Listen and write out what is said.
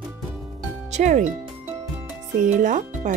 Cherry, சேலா.